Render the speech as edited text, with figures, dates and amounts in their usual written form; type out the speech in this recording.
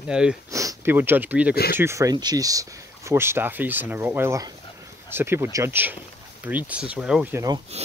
Now, people judge breed. I've got 2 Frenchies, 4 Staffies and a Rottweiler. So people judge breeds as well, you know.